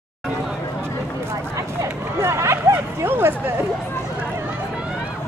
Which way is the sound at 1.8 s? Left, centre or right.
Right.